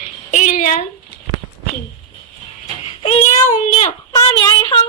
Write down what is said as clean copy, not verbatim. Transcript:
1년 뒤. 응요, 응요.媽咪喺香。